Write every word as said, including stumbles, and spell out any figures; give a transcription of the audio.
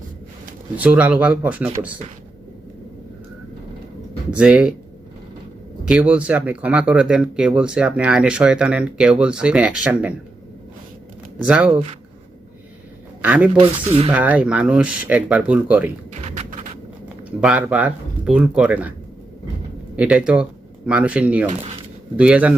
জোরালোভাবে প্রশ্ন করছে যে কেউ বলছে আপনি ক্ষমা করে দেন, কেউ বলছে আপনি আইনের সহায়তা নেন, কেউ বলছে আপনি অ্যাকশন নেন। যা হোক, আমি বলছি ভাই, মানুষ একবার ভুল করে, বারবার ভুল করে না, এটাই তো মানুষের নিয়ম। দুই হাজার।